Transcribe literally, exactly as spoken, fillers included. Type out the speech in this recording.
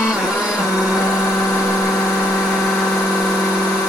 (no speech)